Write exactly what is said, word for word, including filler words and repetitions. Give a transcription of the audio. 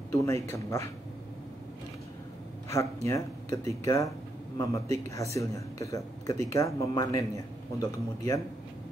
Tunaikanlah haknya ketika memetik hasilnya, ketika memanennya, untuk kemudian.